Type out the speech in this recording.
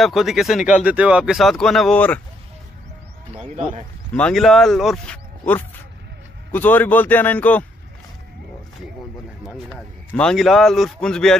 आप खुद ही कैसे निकाल देते हो? आपके साथ कौन है वो? और मांगीलाल है। मांगीलाल और उर्फ कुछ और भी बोलते हैं ना इनको, मांगीलाल उर्फ कुंज बिहारी।